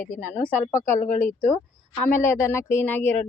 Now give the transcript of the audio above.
ಇದ್ದೀನಿ ನಾನು. ಸ್ವಲ್ಪ ಕಲ್ಲುಗಳಿತ್ತು. ಆಮೇಲೆ ಅದನ್ನು ಕ್ಲೀನಾಗಿ ಎರಡು.